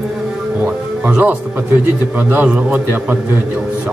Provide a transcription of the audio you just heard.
Вот. Пожалуйста, подтвердите продажу. Вот я подтвердил. Все.